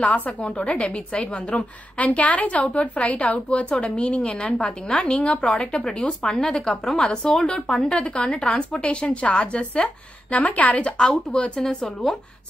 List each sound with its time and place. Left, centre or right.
0.0 s a woman's voice: left; by 12.2 s centre